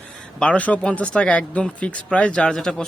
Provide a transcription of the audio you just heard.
1250 টাকা একদম fixed price. যার যেটা পছন্দ।